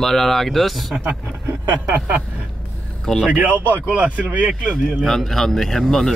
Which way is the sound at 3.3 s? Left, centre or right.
Right.